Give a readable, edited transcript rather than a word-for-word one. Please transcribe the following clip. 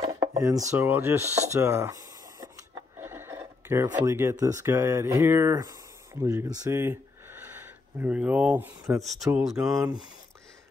And so I'll just carefully get this guy out of here. As you can see, there we go. That's tool's gone.